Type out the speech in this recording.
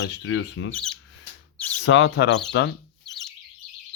Açtırıyorsunuz. Sağ taraftan.